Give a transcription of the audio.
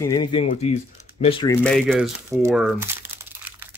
Anything with these mystery megas for